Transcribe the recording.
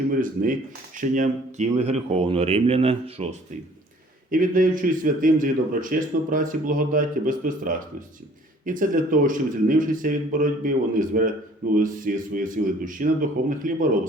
Знищенням тіла гріховного. Римляна 6. І віддаючи святим за їх доброчесну працю благодаті без пристрасності. І це для того, щоб, звільнившися від боротьби, вони звернули всі свої сили душі на духовне хліборобство.